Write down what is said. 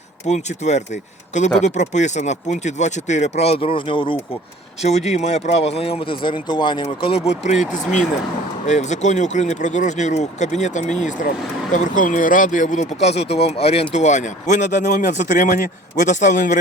Пункт 4. Коли буде прописано в пункті 2.4 правил дорожнього руху, що водій має право знайомитися з орієнтуваннями, коли будуть прийняті зміни в законі України про дорожній рух, Кабінетом міністрів та Верховною Радою, я буду показувати вам орієнтування. Ви на даний момент затримані, ви доставлені в